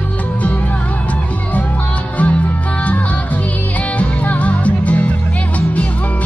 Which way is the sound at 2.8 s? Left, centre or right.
Left.